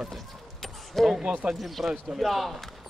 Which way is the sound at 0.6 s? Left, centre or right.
Centre.